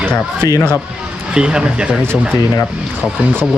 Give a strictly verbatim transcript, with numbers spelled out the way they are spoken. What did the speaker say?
ครับฟรีเนาะครับ ฟรีครับไม่เสีย เปิดให้ชมฟรีนะครับ ขอบคุณครอบครัว